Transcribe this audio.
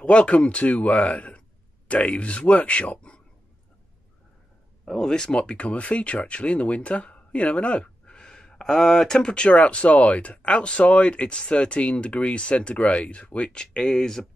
Welcome to Dave's workshop. Oh, this might become a feature actually in the winter. You never know. Temperature outside. Outside it's 13 degrees centigrade, which is